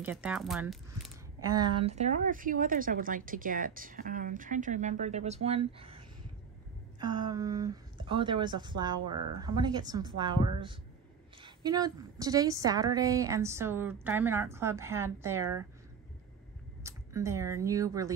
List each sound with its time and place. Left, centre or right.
0.0 s speech: centre
1.5 s a woman's voice: centre
16.8 s speech: centre